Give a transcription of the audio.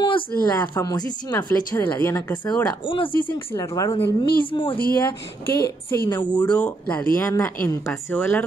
La famosísima flecha de la Diana Cazadora. Unos dicen que se la robaron el mismo día que se inauguró la Diana en Paseo de la